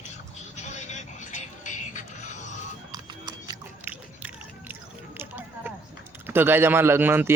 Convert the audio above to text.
તો ગાઈઝ, અમારા લગ્ન.